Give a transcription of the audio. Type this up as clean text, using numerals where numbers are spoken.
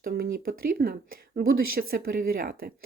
Мені потрібна. Буду ще це перевіряти.